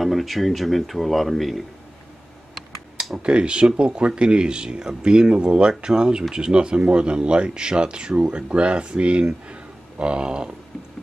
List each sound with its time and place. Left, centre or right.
0.0 s speech: centre
3.2 s speech: right